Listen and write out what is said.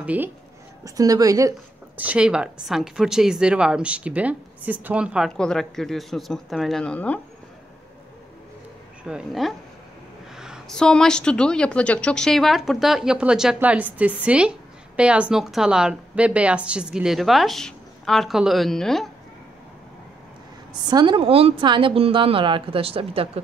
Üstünde böyle şey var, sanki fırça izleri varmış gibi. Siz ton farkı olarak görüyorsunuz muhtemelen onu. Şöyle. So much to do. Yapılacak çok şey var. Burada yapılacaklar listesi. Beyaz noktalar ve beyaz çizgileri var. Arkalı önlü. Sanırım 10 tane bundan var arkadaşlar. Bir dakika.